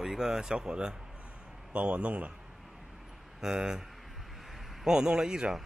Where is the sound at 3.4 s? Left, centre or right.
Centre.